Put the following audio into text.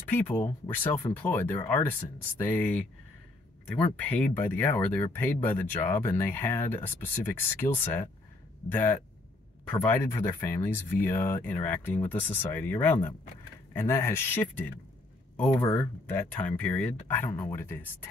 People were self-employed. They were artisans. They weren't paid by the hour. They were paid by the job, and they had a specific skill set that provided for their families via interacting with the society around them. And that has shifted over that time period. I don't know what it is,